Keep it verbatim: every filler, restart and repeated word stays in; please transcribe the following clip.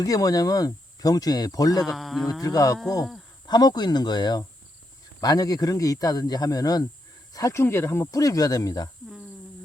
그게 뭐냐면 병충해 벌레가 아. 여기 들어가갖고 파먹고 있는 거예요. 만약에 그런 게 있다든지 하면은 살충제를 한번 뿌려줘야 됩니다. 음.